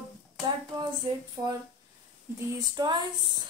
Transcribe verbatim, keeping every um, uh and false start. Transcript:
That was it for these toys.